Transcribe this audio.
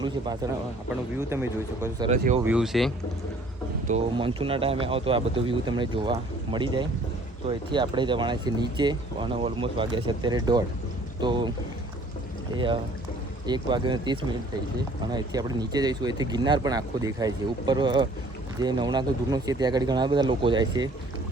છે. પાછળ આપણો વ્યૂ તમે જોઈ શકો છો, સરસ એવો વ્યૂ છે. તો મોન્સૂનના ટાઈમે આવો તો આ બધો વ્યૂ તમને જોવા મળી જાય. તો અહીંથી આપણે જવાના છે નીચે અને ઓલમોસ્ટ વાગ્યા છે અત્યારે 1:30. તો એ 1 વાગ્યાને 30 મિનિટ થઈ છે અને અહીંથી આપણે નીચે જઈશું. અહીંથી ગિરનાર પણ આખો દેખાય છે. ઉપર જે નવનાથનો ધૂણો છે ત્યાં આગળ ઘણા બધા લોકો જાય છે.